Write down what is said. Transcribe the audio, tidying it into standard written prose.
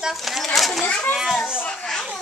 Open this present.